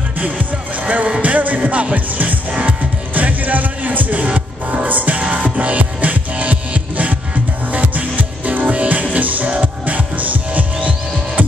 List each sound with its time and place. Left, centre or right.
0.8 s speech: right
1.2 s music: right
4.3 s music: right
4.8 s music: right